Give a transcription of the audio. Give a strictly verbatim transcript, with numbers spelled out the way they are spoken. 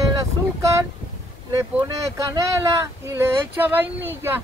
El azúcar, le pone canela y le echa vainilla.